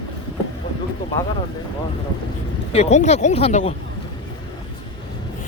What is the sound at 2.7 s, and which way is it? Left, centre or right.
Speech, left.